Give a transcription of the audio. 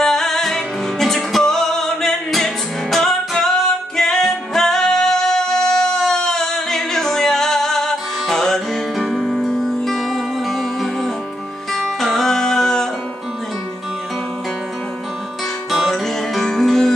Light into cold and it's unbroken. Hallelujah, hallelujah, hallelujah, hallelujah.